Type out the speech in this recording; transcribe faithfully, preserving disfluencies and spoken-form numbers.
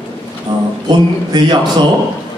어, 본 회의에 앞서.